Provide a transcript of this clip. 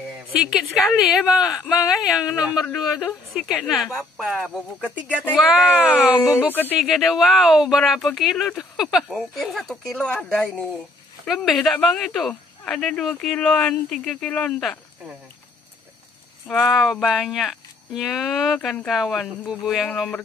Sikit sekali ya, Bang, yang nomor 2 tuh. Sikit nah. Apa-apa, bubu ketiga tengok. Wow, bubu ketiga deh. Wow, berapa kilo tuh? Mungkin 1 kilo ada ini. Lebih tak, Bang, itu? Ada 2 kiloan, 3 kiloan tak? Wow, banyaknya kan kawan bubu yang nomor.